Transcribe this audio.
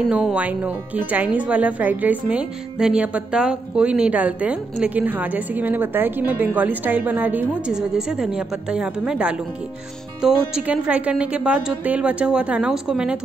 I know कि Chinese वाला fried rice में धनिया पत्ता कोई नहीं डालते हैं, लेकिन हाँ, जैसे कि मैंने बताया कि मैं बंगाली स्टाइल बना रही हूँ, जिस वजह से धनिया पत्ता यहाँ पे मैं डालूंगी। तो चिकन फ्राई करने के बाद जो तेल बचा हुआ था ना, उसको मैंने